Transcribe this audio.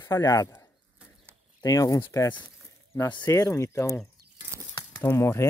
Falhada. Tem alguns pés nasceram e estão morrendo.